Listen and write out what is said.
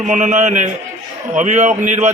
মনোনয়নে অভিভাবক নির্বাচন।